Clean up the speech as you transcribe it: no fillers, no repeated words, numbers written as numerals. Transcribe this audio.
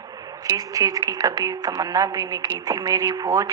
जिस चीज़ की कभी तमन्ना भी नहीं की थी मेरी वो।